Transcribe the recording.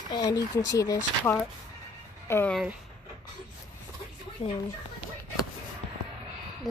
And you can see this part, and then.